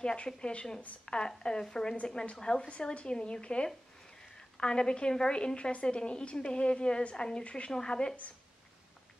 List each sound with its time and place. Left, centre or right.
0.0 s a woman's voice: left